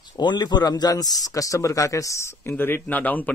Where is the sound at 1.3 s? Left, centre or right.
Left.